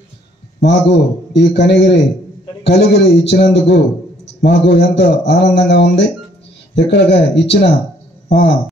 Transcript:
మాకు ఈ కలిగిరి ఇచ్చినందుకు మాకు ఎంతో ఆనందంగా ఉంది. ఇక్కడ ఇచ్చిన మా.